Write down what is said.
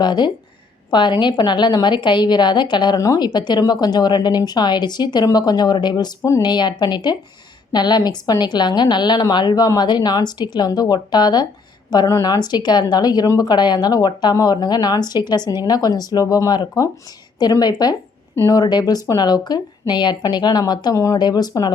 கூடாது. பாருங்கள், இப்போ நல்லா இந்த மாதிரி கை விடாத கிளறணும். இப்போ திரும்ப கொஞ்சம் ஒரு 2 நிமிஷம் ஆயிடுச்சு. திரும்ப கொஞ்சம் ஒரு டேபிள் ஸ்பூன் நெய் ஆட் பண்ணிவிட்டு நல்லா மிக்ஸ் பண்ணிக்கலாங்க. நல்லா நம்ம அல்வா மாதிரி நான்ஸ்டிக்கில் வந்து ஒட்டாத வரணும். நான்ஸ்டிக்காக இருந்தாலும் இரும்பு கடாயாக இருந்தாலும் ஒட்டாமல் வரணுங்க. நான்ஸ்டிக்கில் செஞ்சிங்கன்னா கொஞ்சம் சுலபமாக இருக்கும். திரும்ப இப்போ இன்னொரு டேபிள் ஸ்பூன் அளவுக்கு நெய் ஆட் பண்ணிக்கலாம். நான் மொத்தம் 3 டேபிள் ஸ்பூன் அளவு.